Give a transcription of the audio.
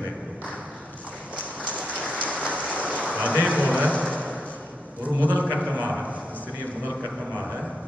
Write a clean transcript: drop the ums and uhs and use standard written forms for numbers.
அதே போல ஒரு முதல் கட்டமாக, சிறிய முதல் கட்டமாக.